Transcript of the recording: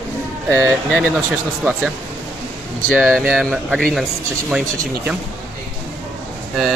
Miałem jedną śmieszną sytuację, gdzie miałem agreement z moim przeciwnikiem.